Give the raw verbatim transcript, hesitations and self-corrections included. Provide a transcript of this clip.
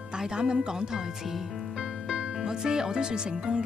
大膽咁講台詞。我知我都算成功。